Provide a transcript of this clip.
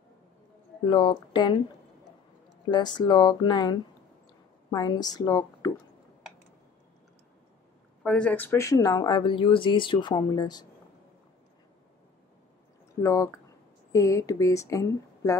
Log 10 plus log 9 minus log 2. For this expression now I will use these two formulas, log a to base n plus.